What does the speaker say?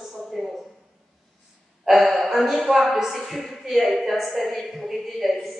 Un miroir de sécurité a été installé pour aider la